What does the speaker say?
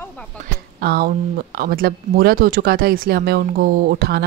उन मतलब मुहूर्त हो चुका था, इसलिए हमें उनको उठाना।